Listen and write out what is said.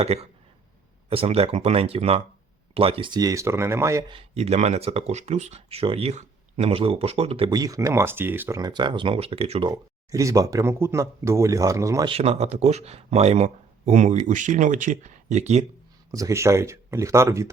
SMD компонентів на платі з цієї сторони немає, і для мене це також плюс, що їх неможливо пошкодити, бо їх нема з цієї сторони. Це знову ж таки чудово. Різьба прямокутна, доволі гарно змащена, а також маємо гумові ущільнювачі, які захищають ліхтар від